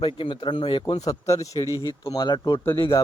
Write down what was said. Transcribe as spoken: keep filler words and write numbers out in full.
पैकी मित्रांनो, एकोणसत्तर शेळी ही तुम्हाला टोटली.